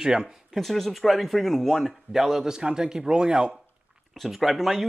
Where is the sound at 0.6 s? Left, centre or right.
Centre.